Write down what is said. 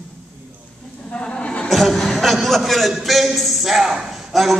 I'm looking at Big Sal. I go,